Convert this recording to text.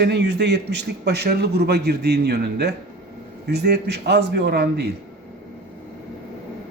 Senin %70'lik başarılı gruba girdiğin yönünde. %70 az bir oran değil.